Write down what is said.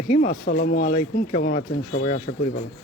রহিম। আসসালামু আলাইকুম। কেমন আছেন সবাই? আশা করি ভালো।